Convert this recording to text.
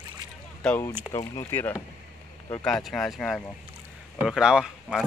ទៅនោះទៀតទៅការឆ្ងាយឆ្ងាយហ្មងក្តៅបាន។